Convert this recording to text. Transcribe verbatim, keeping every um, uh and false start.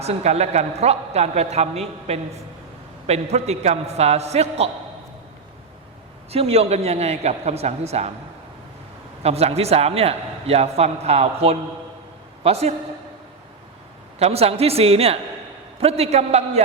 ซึ่งกันและกันเพราะการกระทำนี้เป็น เป็นพฤติกรรมฟาซิก เชื่อมโยงกันยังไงกับคำสั่งที่สาม คำสั่งที่สามเนี่ยอย่าฟังข่าวคน ฟาซิก คำสั่งที่สี่เนี่ยพฤติกรรมบางอย่าง